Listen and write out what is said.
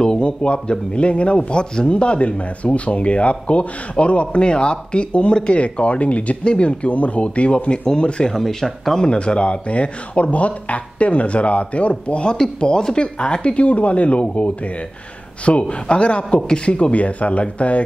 लोगों को आप जब मिलेंगे ना, वो बहुत जिंदा दिल महसूस होंगे आपको, और वो अपने आप की उम्र के अकॉर्डिंगली, जितनी भी उनकी उम्र होती है, वो अपनी उम्र से हमेशा कम नज़र आते हैं और बहुत एक्टिव नज़र आते हैं और बहुत ही पॉजिटिव एटीट्यूड वाले लोग होते हैं। अगर आपको किसी को भी ऐसा लगता है।